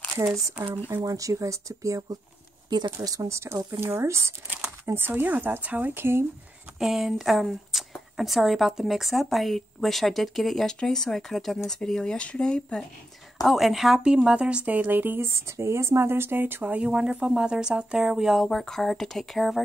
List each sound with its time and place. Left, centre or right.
0.3 s speech: right
6.8 s speech: centre
13.4 s a woman's voice: centre; by 15.2 s right
15.2 s speech: right; by 19.6 s centre